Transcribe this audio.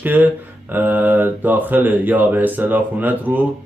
که داخل یا به اصطلاح خونت رو.